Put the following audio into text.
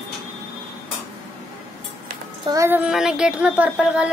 तो गाइस अब मैंने गेट में पर्पल कलर।